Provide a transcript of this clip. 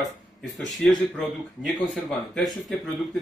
Jest to świeży produkt, niekonserwowany. Te wszystkie produkty.